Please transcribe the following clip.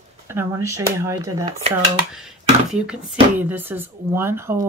And I want to show you how I did that. So if you can see, this is one whole